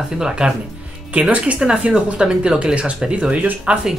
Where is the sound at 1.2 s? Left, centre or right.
Right.